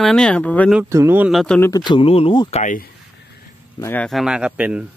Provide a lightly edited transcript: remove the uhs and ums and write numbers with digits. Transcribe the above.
นะเนี่ยไปนู่นถึงนู่นแล้วตอนนี้ไปถึงนู่นอู้ไกล นะครับข้างหน้าก็เป็น